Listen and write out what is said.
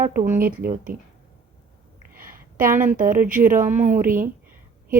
आटवून घेतली होती. त्यानंतर जिरं, मोहरी.